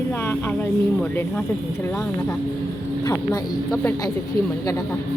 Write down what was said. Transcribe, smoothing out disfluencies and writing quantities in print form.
ลาอะไรมีหมดเลยนะคะจนถึงชั้นล่างนะคะ ถัดมาอีกก็เป็นไอศครีมเหมือนกันนะคะ